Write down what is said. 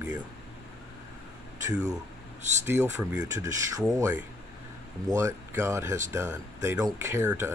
You, to steal from you, to destroy what God has done. They don't care to